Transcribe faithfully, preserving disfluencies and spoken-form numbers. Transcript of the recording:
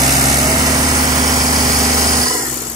(no speech)